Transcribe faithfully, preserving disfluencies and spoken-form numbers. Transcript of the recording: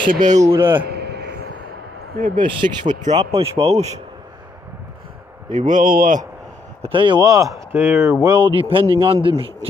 About, uh, yeah, about a six foot drop, I suppose. They will, uh, I tell you what, they're well depending on them.